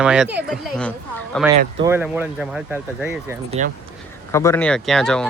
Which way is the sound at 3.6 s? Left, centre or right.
Right.